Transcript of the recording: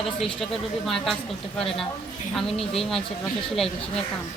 স্ট্রোকের রোগী মা কাজ করতে পারে না, আমি নিজেই মানুষের পাশে সেলাই মেশিনের কাম।